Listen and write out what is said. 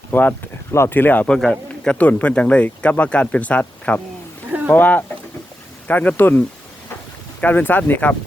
ว่ารอบที่แล้วเพิ่นก็กระตุ้นเพิ่นจังได้กลับมาการเป็นสัตว์ครับ เพราะว่าการกระตุ้นการเป็นสัตว์นี่ครับ